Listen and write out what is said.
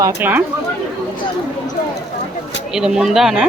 பார்க்கலாம். இது முந்தான.